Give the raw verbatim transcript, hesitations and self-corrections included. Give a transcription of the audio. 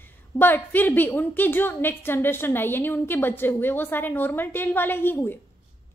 But फिर भी उनकी जो नेक्स्ट जनरेशन आई, यानी उनके बच्चे हुए, वो सारे नॉर्मल टेल वाले ही हुए।